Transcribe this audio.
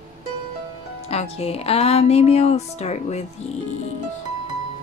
Okay, maybe I'll start with the